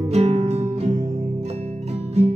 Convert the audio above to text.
And me.